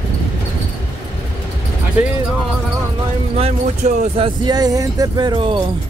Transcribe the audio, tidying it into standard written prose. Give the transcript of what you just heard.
Sí, no hay mucho, o sea, sí hay gente, pero...